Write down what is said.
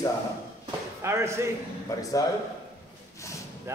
Sana. Pharisee, Farisayo.